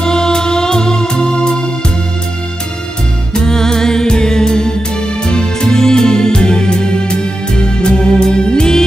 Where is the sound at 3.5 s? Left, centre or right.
Centre.